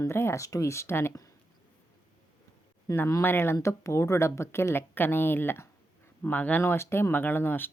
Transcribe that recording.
ಅಂದರೆ ಅಷ್ಟು ಇಷ್ಟನೇ. ನಮ್ಮ ಮನೇಲಂತೂ ಪೌಡ್ರು ಡಬ್ಬಕ್ಕೆ ಲೆಕ್ಕನೇ ಇಲ್ಲ. ಮಗನೂ ಅಷ್ಟೇ, ಮಗಳೂ ಅಷ್ಟೇ.